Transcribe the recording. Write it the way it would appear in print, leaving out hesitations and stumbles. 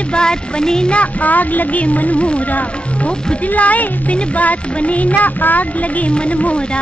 बात बने ना आग लगे मन मोरा, वो खुजलाए बिन बात बने ना आग लगे मन मोरा।